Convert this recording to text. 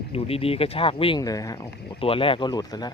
อยู่ดีๆก็ชากวิ่งเลยฮะโอ้โหตัวแรกก็หลุดไปแล้ว